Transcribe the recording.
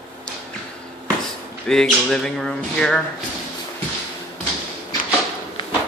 This big living room here.